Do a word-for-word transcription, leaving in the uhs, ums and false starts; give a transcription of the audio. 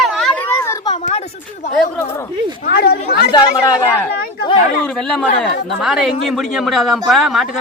மாடு சுத்துதுப்பா. அஞ்சாவது மாடாக கரூர் வெள்ளை மாடு. இந்த மாடை எங்கேயும் பிடிக்க முடியாதாம்ப்பா மாட்டுக்கார.